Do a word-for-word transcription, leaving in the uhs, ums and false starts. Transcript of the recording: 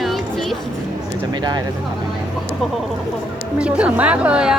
เดี๋ยวจะไม่ได้แล้วจะทำยังไง คิดถึงมากเลยอะ